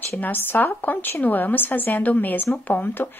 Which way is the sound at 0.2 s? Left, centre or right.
Left.